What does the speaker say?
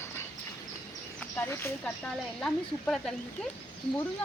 கருவேப்பிலை, கத்தாழை எல்லாமே சூப்பராக தழைஞ்சிருக்கு. முருங்கை.